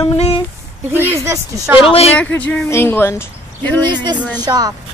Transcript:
Germany. You can use this to shop. Italy, America, Germany, England. You can use this to shop.